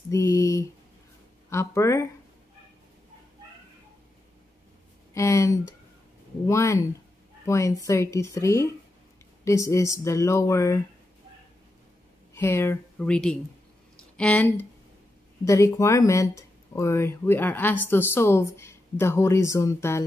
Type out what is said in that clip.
The upper, and 1.33, this is the lower hair reading. And the requirement, or we are asked to solve the horizontal.